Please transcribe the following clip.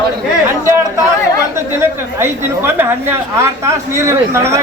12 ತಾಸು ಒಂದು ದಿನಕ್ಕೆ, 5 ದಿನಕ್ಕೊಮ್ಮೆ 6 ತಾಸು ನೀರು ಇರುತ್ತೆ ನಳದಾಗ.